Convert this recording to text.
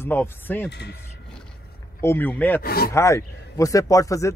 900 ou 1000 metros de raio, você pode fazer